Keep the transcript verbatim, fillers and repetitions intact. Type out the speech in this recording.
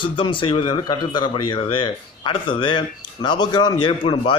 சுத்தம் செய்வது என்று கற்றுத்தரப்படுகிறது. அடுத்தது நவகிரகம் ஏற்படும்.